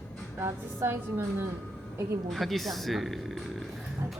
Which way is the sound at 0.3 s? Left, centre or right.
Right.